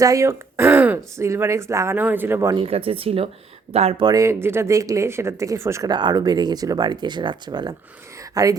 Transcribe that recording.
যাই হোক, সিলভারেক্স লাগানো হয়েছিল, বনির কাছে ছিল। তারপরে যেটা দেখলে সেটার থেকে ফোসকাটা আরও বেড়ে গেছিলো বাড়িতে এসে রাত্রেবেলা। আর।